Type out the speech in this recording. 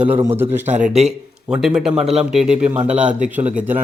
ముద్దుకృష్ణారెడ్డి, ఒంటిమిట్ట మండలం టీడీపీ మండల అధ్యక్షులు గిజ్జల.